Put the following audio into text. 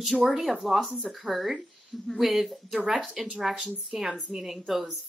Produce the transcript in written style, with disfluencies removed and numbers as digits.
Majority of losses occurred with direct interaction scams, meaning those